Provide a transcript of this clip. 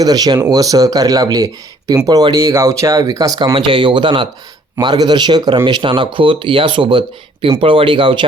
मार्गदर्शन व सहकार्य लाभले. पिंपळवाडी गावच्या विकास कामाच्या योगदानात मार्गदर्शक रमेश नाना खोत यासोबत पिंपळवाडी गावच्या.